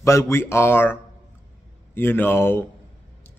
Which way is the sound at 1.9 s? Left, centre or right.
Left.